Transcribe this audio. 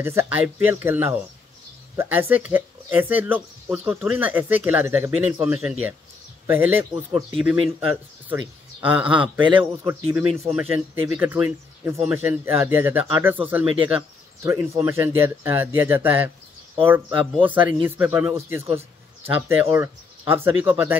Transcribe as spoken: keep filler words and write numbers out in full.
जैसे I P L खेलना हो तो ऐसे ऐसे लोग उसको थोड़ी ना ऐसे खिला देता है कि बिना इन्फॉर्मेशन दिया। पहले उसको टीवी में सॉरी हाँ पहले उसको टीवी में इंफॉर्मेशन, टीवी के थ्रू इंफॉर्मेशन दिया जाता है, other social media का थ्रू इंफॉर्मेशन दिया दिया जाता है और बहुत सारे न्यूज़पेपर में उस चीज़ को छापते हैं। और आप सभी को पता है।